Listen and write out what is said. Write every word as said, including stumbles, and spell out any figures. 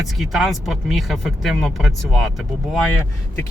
Транспорт міг ефективно працювати. Бо буває такі.